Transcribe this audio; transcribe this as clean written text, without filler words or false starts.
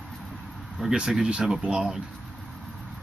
Or I guess I could just have a blog.